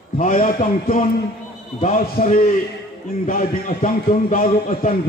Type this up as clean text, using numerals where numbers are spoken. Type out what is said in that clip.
Thai a chang chun dar 7 indai ding a chang chun dar 6 a chanve.